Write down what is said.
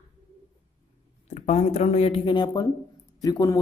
तर पहा मित्रांनो, या ठिकाणी आपण त्रिकोण.